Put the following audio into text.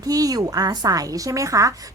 ที่อยู่อาศัยใช่ไหมคะ